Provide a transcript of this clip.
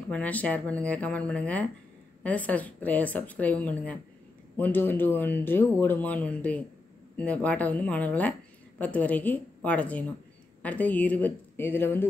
பண்ணால் ஷேர் பண்ணுங்கள், கமெண்ட் பண்ணுங்கள், அதை சப்ஸ்கிரைபும் பண்ணுங்கள். 1 1 1 ஓடுமான் ஒன்று, இந்த பாட்டை வந்து மாணவர்களை 10 வரைக்கும் பாடம் செய்யணும். அடுத்து 20 இதில் வந்து.